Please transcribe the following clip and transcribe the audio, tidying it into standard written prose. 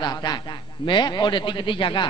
သာတိုင်း မဲ အော်တဲ့တိကတိချာက